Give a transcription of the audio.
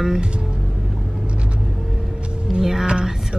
Yeah, so.